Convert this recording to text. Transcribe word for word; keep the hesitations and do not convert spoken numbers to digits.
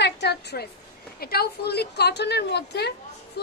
একটা ড্রেস, এটাও ফুললি কটনের মধ্যে।